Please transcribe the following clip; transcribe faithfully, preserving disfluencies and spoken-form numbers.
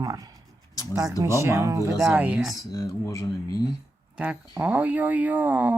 Z Tak mi dwoma się wydaje. wyrazami z, y, ułożonymi. Tak, ojojo.